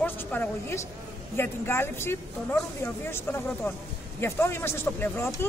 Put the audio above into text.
Κόστος παραγωγής για την κάλυψη των όρων διαβίωσης των αγροτών. Γι' αυτό είμαστε στο πλευρό τους.